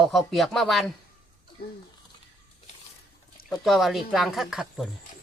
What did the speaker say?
เอาข้าวเปียกมาหว่าน พ่อจ้อยว่าเลขล่างคักๆ ตัวนี้